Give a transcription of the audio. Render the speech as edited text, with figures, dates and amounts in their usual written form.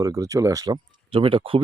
করে চলে আসলাম। জমিটা খুবই।